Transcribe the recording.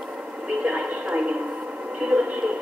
Bitte einsteigen. Türen schließen.